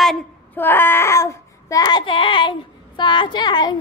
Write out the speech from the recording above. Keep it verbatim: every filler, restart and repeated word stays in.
Twelve, thirteen, fourteen.